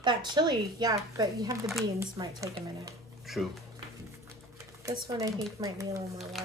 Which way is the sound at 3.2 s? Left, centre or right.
Centre.